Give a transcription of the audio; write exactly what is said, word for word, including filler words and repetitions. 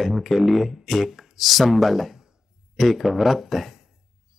बहन के लिए एक संबल है, एक व्रत है।